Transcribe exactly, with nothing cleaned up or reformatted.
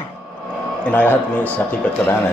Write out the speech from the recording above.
इन आयात में इस हकीकत का बयान है।